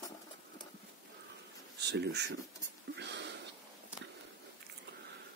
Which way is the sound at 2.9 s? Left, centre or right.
Right.